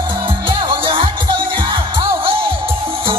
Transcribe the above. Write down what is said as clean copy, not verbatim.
Còn giờ hát cái từ nha. Ok.